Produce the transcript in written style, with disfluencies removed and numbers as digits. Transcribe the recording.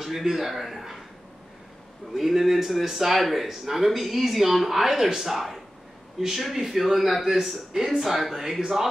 You to do that right now. We're leaning into this side raise. It's not going to be easy on either side. You should be feeling that this inside leg is also